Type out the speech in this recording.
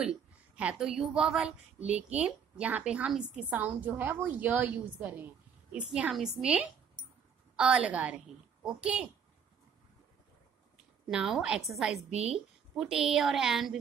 है तो you vowel, लेकिन यहाँ पे हम इसकी साउंड जो है वो य यूज कर रहे हैं, इसलिए हम इसमें अ लगा रहे हैं। Okay, now exercise B, put a or an.